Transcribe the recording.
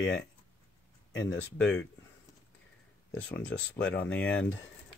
In this boot. This one just split on the end.